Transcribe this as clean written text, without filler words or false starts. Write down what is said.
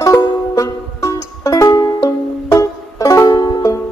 (no speech)